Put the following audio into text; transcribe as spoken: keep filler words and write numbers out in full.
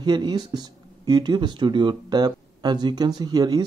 Here is YouTube Studio tab. As you can see, here is.